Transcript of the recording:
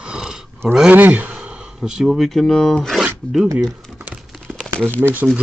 Alrighty, let's see what we can do here. Let's make some